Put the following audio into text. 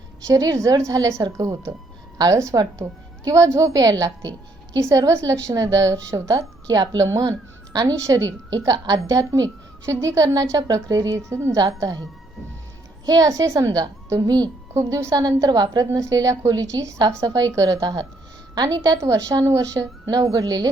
शरीर जड झाल्यासारखं होतं, आळस वाटतो किंवा झोप यायला लागते की सर्वच लक्षणं दर्शवतात की आपलं मन आणि शरीर एका आध्यात्मिक शुद्धीकरणाच्या प्रक्रियेतून जात आहे. हे असे समजा तुम्ही खूप दिवसानंतर वापरत नसलेल्या खोलीची साफसफाई करत आहात आणि त्यात वर्षानुवर्ष न उघडलेले.